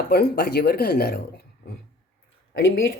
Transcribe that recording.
आपण भाजीवर घालणार आहोत. आणि मीठ.